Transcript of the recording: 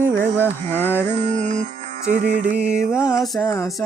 వ్యవహారం షిరిడి వాస.